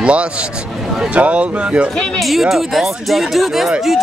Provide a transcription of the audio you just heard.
Lust, all, you know, Do you do this? Do you do this? Right. Do you